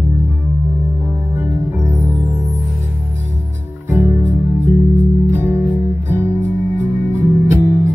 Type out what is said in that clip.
(no speech)